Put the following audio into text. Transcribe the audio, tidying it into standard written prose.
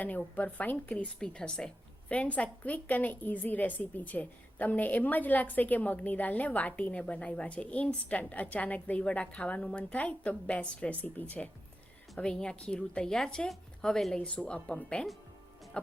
અને ઉપર fine crispy થશે. ફ્રેન્ડ્સ, આ ક્વિક અને ઇઝી રેસીપી છે. તમને એમ જ લાગશે કે મગની દાળને વાટીને બનાવ્યા છે. ઇન્સ્ટન્ટ, અચાનક દહીંવડા ખાવાનું મન થાય તો બેસ્ટ રેસીપી છે. હવે અહીંયા ખીરું તૈયાર છે. હવે લઈશું અપમ પેન.